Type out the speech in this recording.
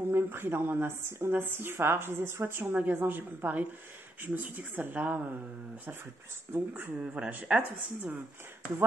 Au même prix, là, on a 6 fards. Je les ai swatchés en magasin, j'ai comparé. Je me suis dit que celle-là, ça le ferait plus. Donc voilà, j'ai hâte aussi de voir.